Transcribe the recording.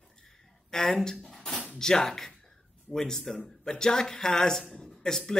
And Jack Winston. But Jack has a split.